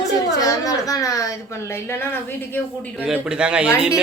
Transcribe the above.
அதனால தான் நான் இது பண்ணல. இல்லைன்னா நான் வீட்டுக்கே கூட்டிட்டு வந்து இவ இப்படிதாங்க எதையுமே.